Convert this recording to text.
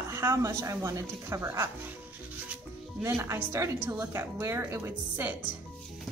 How much I wanted to cover up. And then I started to look at where it would sit.